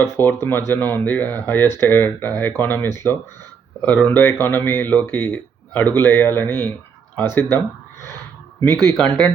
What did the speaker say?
Fourth మధ్యన ఉంది highest ఎకానమీస్లో. రెండో ఎకానమీలోకి అడుగులు వేయాలని ఆశిద్దాం. మీకు ఈ కంటెంట్.